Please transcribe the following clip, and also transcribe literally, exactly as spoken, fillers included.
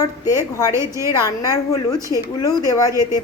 ঘরে যে রান্নার হলুদ সেগুলোও দেওয়া যেতে।